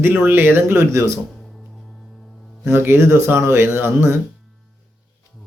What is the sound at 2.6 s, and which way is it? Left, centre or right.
Speech, right.